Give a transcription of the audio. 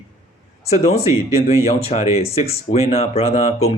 စက်သုံးဆီတင်သွင်းရောင်းချတဲ့ Six Winner Brother ကုမ္ပ